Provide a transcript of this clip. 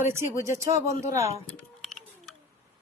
করেছি, বুঝেছ বন্ধুরা?